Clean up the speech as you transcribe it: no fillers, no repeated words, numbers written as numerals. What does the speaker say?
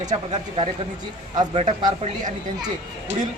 कशा प्रकारची कार्यकारिणीची आज बैठक पार पडली आणि त्यांचे पुढील.